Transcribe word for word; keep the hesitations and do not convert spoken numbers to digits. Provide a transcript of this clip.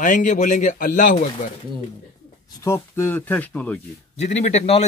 आएंगे, बोलेंगे अल्लाह Akbar. Stop the technology. जितनी भी टेक्नोलॉजी।